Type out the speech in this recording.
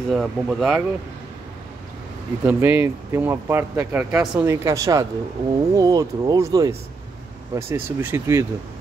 Da bomba d'água. E também tem uma parte da carcaça onde é encaixado, ou um ou outro, ou os dois, vai ser substituído.